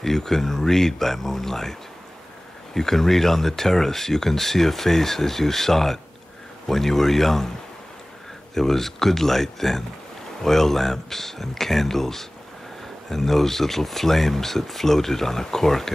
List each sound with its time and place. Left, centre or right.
0.0 s speech: centre
8.5 s speech: centre